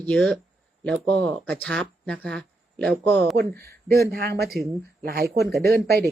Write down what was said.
เยอะ แล้วก็กระชับนะคะ แล้วก็คนเดินทางมาถึงหลายคนก็เดินไปได้